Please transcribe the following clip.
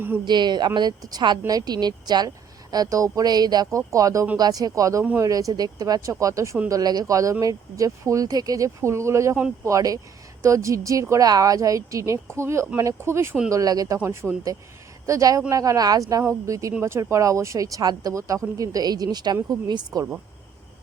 যে আমাদের তো ছাদ নয়, টিনের চাল। তো ওপরে এই দেখো কদম গাছে কদম হয়ে রয়েছে, দেখতে পাচ্ছ কত সুন্দর লাগে। কদমের যে ফুল থেকে যে ফুলগুলো যখন পড়ে তো ঝিরঝির করে আওয়াজ হয় টিনে, খুবই মানে খুবই সুন্দর লাগে তখন শুনতে। তো যাই হোক না কেন, আজ না হোক 2-3 বছর পর অবশ্যই ছাদ দেবো, তখন কিন্তু এই জিনিসটা আমি খুব মিস করব।